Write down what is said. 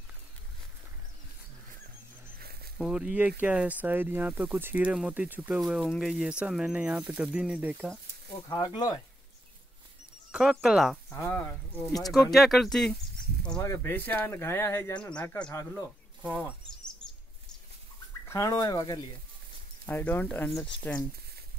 और ये क्या है, शायद यहाँ पे कुछ हीरे मोती छुपे हुए होंगे, ये सब मैंने यहाँ पे कभी नहीं देखा। वो खागलो है। खकला। हाँ, वो इसको क्या करती? हमारे भैंसिया गाया है जाना नाका खागलो खोवा खानो है वाके लिए। I don't understand.